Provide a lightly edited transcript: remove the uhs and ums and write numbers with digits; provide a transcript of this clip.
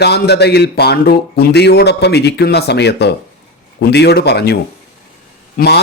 ഏകാന്തതയിൽ പാണ്ഡു കുന്തിയോടൊപ്പം ഇരിക്കുന്ന സമയത്ത് കുന്തിയോട് പറഞ്ഞു,